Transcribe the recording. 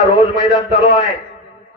रोज मैदान चालू आहे.